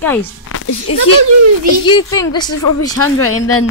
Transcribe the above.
Guys, if you think this is rubbish handwriting, then